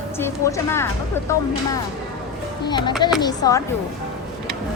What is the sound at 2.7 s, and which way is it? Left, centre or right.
Speech, centre.